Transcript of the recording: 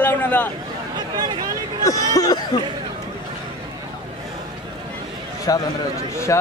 انہاں دا۔ شاباش میرے بچے، شاباش۔